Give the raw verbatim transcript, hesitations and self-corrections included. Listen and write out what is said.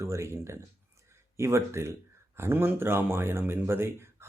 வருகின்றன. இவற்றில் ஹனுமந்த் ராமாயணம் என்பதை.